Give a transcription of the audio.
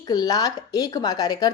1,00,001માં કાર્યકર્તા.